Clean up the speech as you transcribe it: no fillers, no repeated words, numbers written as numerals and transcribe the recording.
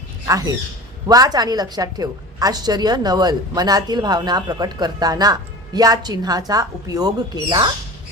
आहे. वाच आणि लक्षात ठेव. आश्चर्य, नवल, मनातील भावना प्रकट करताना या चिन्हाचा उपयोग केला.